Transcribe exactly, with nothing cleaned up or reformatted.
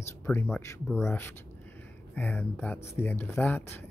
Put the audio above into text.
It's pretty much bereft, and that's the end of that.